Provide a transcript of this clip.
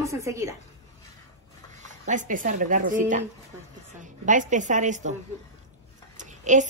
Enseguida. Va a espesar, ¿verdad, Rosita? Sí, va a espesar. Va a espesar esto. Es